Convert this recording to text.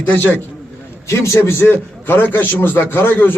Gidecek. Kimse bizi kara kaşımızla kara gözümüzle.